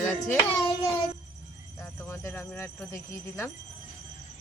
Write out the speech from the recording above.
গেছে। তা তোমাদের আমরা একটু দেখিয়ে দিলাম।